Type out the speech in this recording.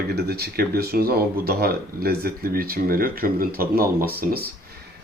Nargile de çekebiliyorsunuz ama bu daha lezzetli bir içim veriyor. Kömürün tadını almazsınız.